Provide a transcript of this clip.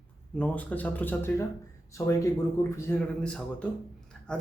নমস্কার ছাত্রছাত্রীরা, সবাইকে গুরুকুল ফিজিক্স একাডেমিতে স্বাগত। আজ।